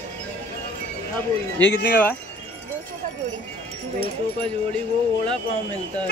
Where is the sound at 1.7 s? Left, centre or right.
Left.